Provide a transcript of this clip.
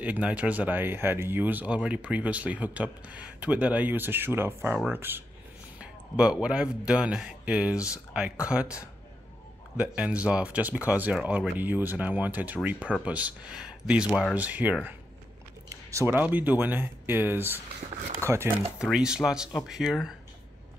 Igniters that I had used already previously hooked up to it that I used to shoot off fireworks. But what I've done is I cut the ends off just because they are already used and I wanted to repurpose these wires here. So what I'll be doing is cutting 3 slots up here.